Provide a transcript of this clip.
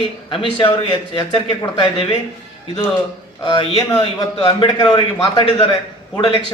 ಅಮಿತ್ ಶಾ ಅವರಿಗೆ ಎಚ್ಚರಿಕೆ ಕೊಡ್ತಾ ಇದ್ದೇವೆ. ಇದು ಏನು ಇವತ್ತು ಅಂಬೇಡ್ಕರ್ ಅವರಿಗೆ ಮಾತಾಡಿದ್ದಾರೆ, ಕೂಡಲೇ.